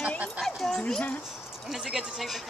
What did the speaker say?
When does it get to take the